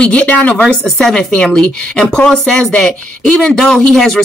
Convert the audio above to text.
We get down to verse 7, family, and Paul says that even though he has